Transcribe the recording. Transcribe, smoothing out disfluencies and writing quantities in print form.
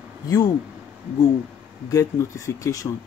You go get notification.